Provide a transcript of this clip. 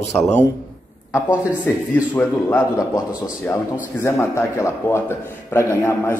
O salão. A porta de serviço é do lado da porta social, então se quiser matar aquela porta para ganhar mais